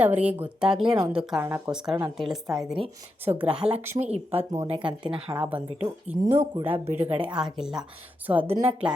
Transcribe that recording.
ಅವರಿಗೆ ಗೊತ್ತಾಗಲೇ ಅನ್ನೋ ಒಂದು ಕಾರಣಕ್ಕೋಸ್ಕರ ನಾನು ತಿಳಿಸ್ತಾ ಇದ್ದೀನಿ. ಸೊ ಗೃಹಲಕ್ಷ್ಮಿ 23ನೇ ಕಂತಿನ ಹಣ ಬಂದುಬಿಟ್ಟು ಇನ್ನೂ ಕೂಡ ಬಿಡುಗಡೆ ಆಗಿಲ್ಲ. ಸೊ ಅದನ್ನು.